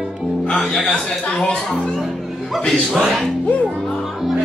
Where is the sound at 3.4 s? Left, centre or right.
Left.